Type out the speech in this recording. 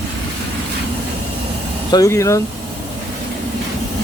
자, 여기는.